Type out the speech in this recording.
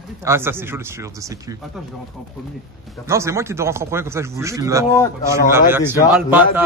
Ah, ça c'est chaud les chaussures de sécu. Attends, je vais rentrer en premier. Non, c'est moi qui dois rentrer en premier, comme ça je filme la réaction.